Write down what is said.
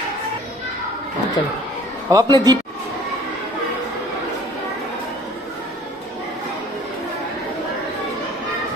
चलो अब अपने दीप।